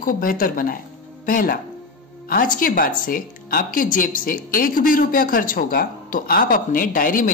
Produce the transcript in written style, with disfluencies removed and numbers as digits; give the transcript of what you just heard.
को बेहतर बनाएं। पहला, आज के बाद से आपके जेब से एक भी रुपया खर्च होगा तो आप अपने डायरी में।